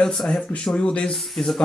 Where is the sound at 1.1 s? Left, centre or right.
Centre.